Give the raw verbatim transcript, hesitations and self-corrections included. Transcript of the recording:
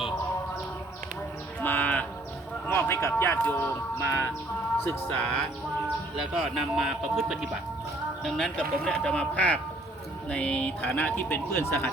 มามอบให้กับญาติโยมมาศึกษา แล้วก็นำมาประพฤติปฏิบัติ ดังนั้นกับผมและอาตมาภาพ ในฐานะที่เป็นเพื่อนสหัส